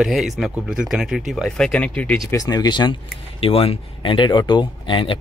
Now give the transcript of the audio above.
है। इसमें आपको Bluetooth connectivity, WiFi connectivity, GPS navigation, even Android Auto and.